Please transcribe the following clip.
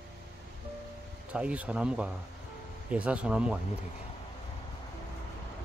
자, 이 소나무가 예사 소나무가 아닙니다. 이게.